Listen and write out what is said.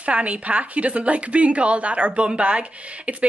Fanny pack. He doesn't like being called that, or bum bag. It's